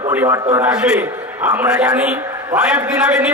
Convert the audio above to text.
পরিবর্তন আসবে। আমরা জানি কয়েকদিন আগে।